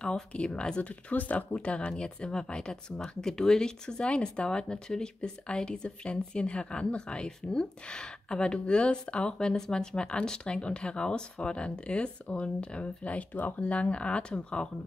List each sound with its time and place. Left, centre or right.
0.0 s speech: centre